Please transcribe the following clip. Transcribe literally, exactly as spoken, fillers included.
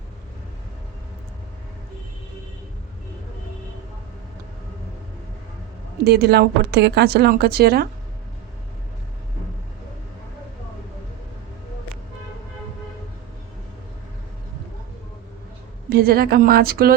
দিয়ে দিলাম উপর থেকে কাঁচা লঙ্কা চেরা। ভেজে রাখা মাছগুলো।